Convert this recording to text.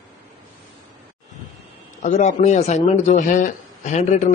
अगर आपने असाइनमेंट जो है हैंड रिटन।